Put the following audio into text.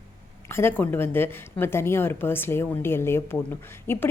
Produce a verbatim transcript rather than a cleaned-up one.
அதை கொண்டு வந்து நம்ம தனியாக ஒரு பர்ஸ்லேயோ உண்டியல்லையோ போடணும். இப்படி.